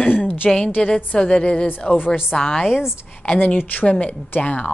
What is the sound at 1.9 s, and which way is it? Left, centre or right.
Speech, left.